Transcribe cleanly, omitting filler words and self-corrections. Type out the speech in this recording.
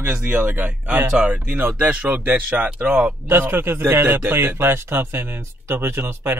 Is the other guy. I'm sorry. You know, Deathstroke, Deadshot, they're all... Deathstroke is the guy that played Flash Thompson in the original Spider-Man.